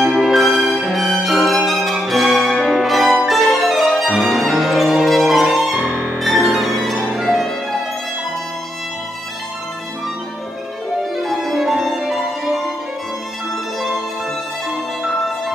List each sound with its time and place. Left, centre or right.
0.0 s music: centre
5.9 s music: right
6.1 s violin: centre
11.1 s violin: centre
13.7 s music: centre